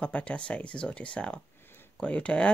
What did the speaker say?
Ukapata size zote sawa. Kwa hiyo tayari.